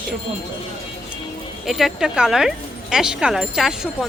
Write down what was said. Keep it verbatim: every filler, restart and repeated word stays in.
এটা একটা colour, ash colour, চারশো।